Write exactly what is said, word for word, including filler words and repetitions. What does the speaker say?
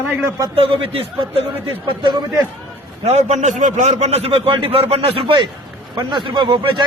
चला इकडे पत्ता गोबी तीस, पत्ता गोबी तीस, पत्ता गोबी तीस. फ्लावर पन्नास रुपये, फ्लावर पन्नास रुपये, क्वालिटी फ्लावर पन्नास रुपये, पन्नास रुपये. भोपळे.